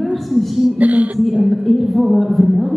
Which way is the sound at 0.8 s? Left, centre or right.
Right.